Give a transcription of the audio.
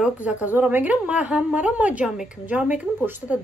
Заказоро мегирам, ма ҳамаро ма ҷамъ мекунам, ҷамъ мекунам, почтада.